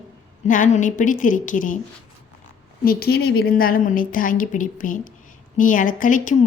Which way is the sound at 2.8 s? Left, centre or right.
Left.